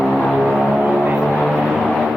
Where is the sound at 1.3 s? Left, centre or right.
Centre.